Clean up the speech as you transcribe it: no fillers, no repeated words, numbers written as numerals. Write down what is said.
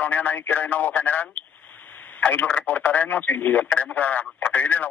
Reunión ahí que era de nuevo general, ahí lo reportaremos y estaremos a pedirle la.